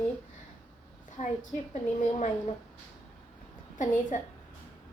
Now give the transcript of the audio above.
ถ่ายคลิปวันนี้มือใหม่เนาะ วันนี้จะ